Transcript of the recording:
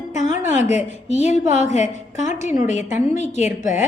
தானாக இயல்பாக காற்றினுடைய தன்மைக்கேற்ப.